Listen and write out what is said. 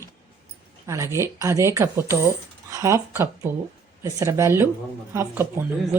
అలాగే అదే కప్పుతో హాఫ్ కప్పు పెసరబ్యాళ్ళు, హాఫ్ కప్పు నువ్వులు.